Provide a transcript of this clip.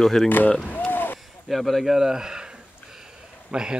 Still hitting that. Yeah, but I got my hand.